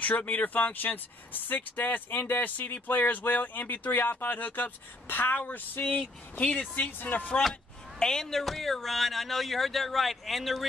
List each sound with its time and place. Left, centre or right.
0.0 s speech: left
6.3 s speech: left
6.7 s speech: left
8.0 s speech: centre